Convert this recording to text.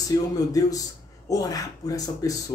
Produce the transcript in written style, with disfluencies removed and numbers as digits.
Senhor, meu Deus, orar por essa pessoa.